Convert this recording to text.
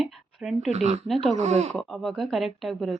Front ಡೀಪ್ನ ತೊಗೋಬೇಕು, ಆವಾಗ ಕರೆಕ್ಟಾಗಿ ಬರುತ್ತೆ.